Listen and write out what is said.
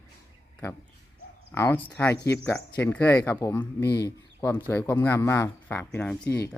ครับ เอาท้ายคลิปกะเช่นเคยครับผมมีความสวยความงามมาฝากพี่น้องที่